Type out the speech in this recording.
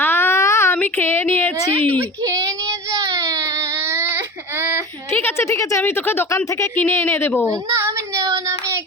আমি খেয়ে নিয়েছি। তুমি খেয়ে নিয়ে যা। ঠিক আছে ঠিক আছে, আমি তোকে দোকান থেকে কিনে এনে দেবো। না, আমি নেবো না, আমি।